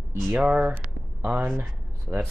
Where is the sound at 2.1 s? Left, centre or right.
Right.